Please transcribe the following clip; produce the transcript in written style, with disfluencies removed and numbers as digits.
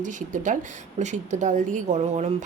সিদ্ধ ডাল, বলে সিদ্ধ ডাল দিয়ে গরম গরম।